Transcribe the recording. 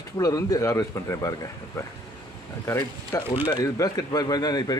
Floor வந்து harvest பண்ணுறேன் பாருங்கள். இப்போ கரெக்டாக உள்ள இது பேஸ்கெட் மாதிரி பாருங்க. இப்போ.